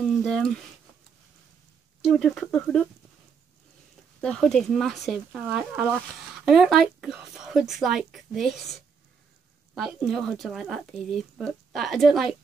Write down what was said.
And let me just put the hood up. The hood is massive. I don't like hoods like this. Like, no hoods are like that, Daisy. But I don't like.